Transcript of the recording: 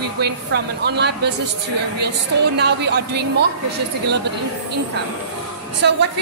We went from an online business to a real store. Now we are doing markets just to get a little bit of income. So what